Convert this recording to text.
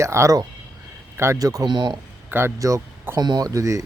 আরও কার্যক্ষম যদি।